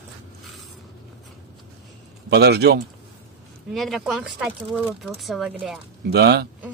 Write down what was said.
Подождем. У меня дракон, кстати, вылупился в игре. Да?